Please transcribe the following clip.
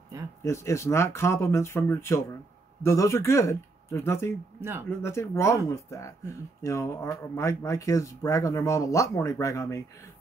Yeah. It's not compliments from your children, though those are good. There's nothing wrong with that. Mm-mm. You know, my kids brag on their mom a lot more than they brag on me.